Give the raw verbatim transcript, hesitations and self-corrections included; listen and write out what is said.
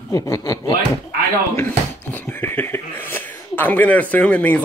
What? I don't. I'm gonna assume it means.